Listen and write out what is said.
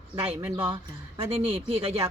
ได้แม่นบ่ จ้ะ บัดนี้พี่ก็อยาก